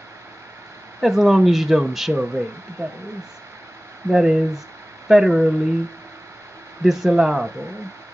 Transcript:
As long as you don't show rape, that is. That is federally disallowable.